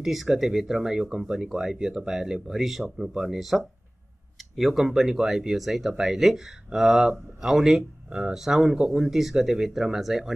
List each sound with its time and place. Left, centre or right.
0.0 s speech: centre
9.0 s speech: centre